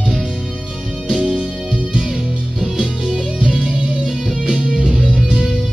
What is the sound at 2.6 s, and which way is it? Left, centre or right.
Music, centre.